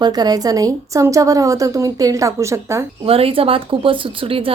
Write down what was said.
करायचा नाही. चमचाभर हवं तर तुम्ही तेल टाकू शकता. वरईचा भात खूपच सुटसुटीत.